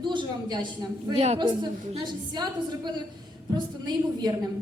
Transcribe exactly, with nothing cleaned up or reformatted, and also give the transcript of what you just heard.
Дуже вам вдячна. Ви просто Дякуємо дуже. наше свято зробили просто неймовірним.